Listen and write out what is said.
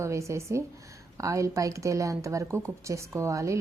వేసేసి ఆయిల్ పైకి తేలేంత వరకు కుక్ చేసుకోవాలి.